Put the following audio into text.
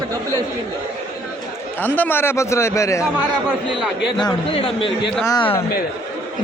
అంతా మారే బస్సులు అయిపోయారు. గేట్ల పడుతుంది, ఈడ అమ్మేది, గేట్ల పడుతుంది, ఈడ అమ్మేది.